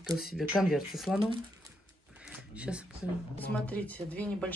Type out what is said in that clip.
Купил себе конверт со слоном. Сейчас покажу. Смотрите, две небольшие.